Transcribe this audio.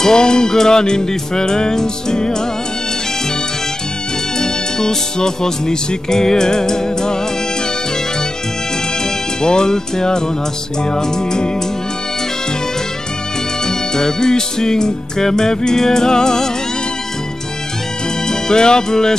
Con gran indiferencia, tus ojos ni siquiera voltearon hacia mí. Te vi sin que me vieras, te hablé.